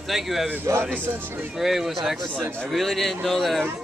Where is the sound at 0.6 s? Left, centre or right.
Right.